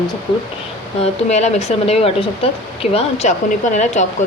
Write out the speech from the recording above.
कूट. तुम्ही याला मिक्सरमध्ये वाटू शकतात किंवा चाकूने पण याला चॉप करू.